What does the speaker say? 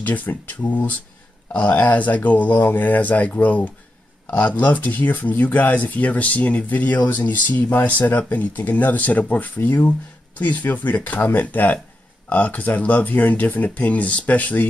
Different tools as I go along and as I grow. I'd love to hear from you guys. If you ever see any videos and you see my setup and you think another setup works for you, please feel free to comment that, because I love hearing different opinions, especially.